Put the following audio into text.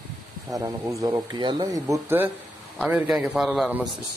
Farani o'zlari olib kelganlar. Bu yerda американка faralarimiz.